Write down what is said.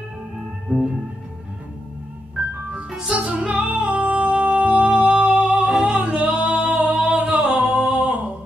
Such a long, long, long.